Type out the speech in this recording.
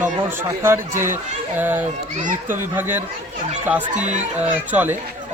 নগর শাখার যে নৃত্য বিভাগের ক্লাসটি চলে।